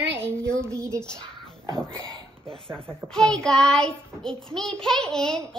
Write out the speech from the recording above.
And you'll be the child. Okay, that sounds like a plan. Hey guys, it's me, Peyton.